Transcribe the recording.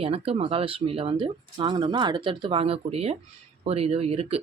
எனக்கு மகாலட்சுமியில் வந்து வாங்கினோம்னா அடுத்தடுத்து வாங்கக்கூடிய ஒரு இது இருக்குது.